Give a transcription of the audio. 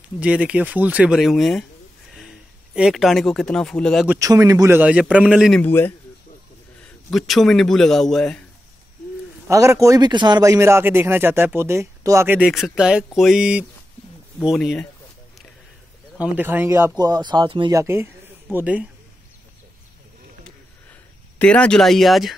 ये देखिए फूल से भरे हुए हैं, एक टाने को कितना फूल लगा है, गुच्छों में नींबू लगा है, ये परमनली नींबू है, गुच्छों में नींबू लगा हुआ है। अगर कोई भी किसान भाई मेरा आके देखना चाहता है पौधे तो आके देख सकता है, कोई वो नहीं है। हम दिखाएंगे आपको साथ में जाके पौधे। 13 जुलाई आज।